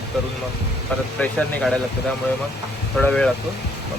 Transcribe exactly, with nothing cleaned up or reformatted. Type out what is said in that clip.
करून मग परत प्रेशरने काढायला लागतं, त्यामुळे मग थोडा वेळ लागतो. मग.